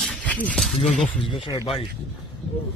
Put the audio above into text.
He's gonna go for, he's gonna try to buy you.